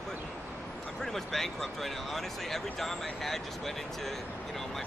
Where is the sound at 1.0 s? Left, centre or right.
Centre.